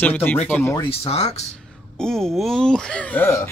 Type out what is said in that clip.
With the Rick and Morty socks? Ooh, woo. Yeah.